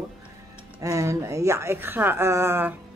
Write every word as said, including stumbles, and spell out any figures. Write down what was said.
En uh, ja, ik ga uh,